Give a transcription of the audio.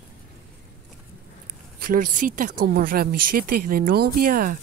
Florcitas como ramilletes de novia.